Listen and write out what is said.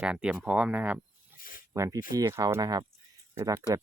การเตรียมพร้อมนะครับ เหมือนพี่ๆเขานะครับ เวลาเกิด